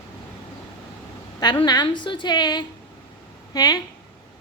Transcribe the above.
તારું નામ શું છે? હે?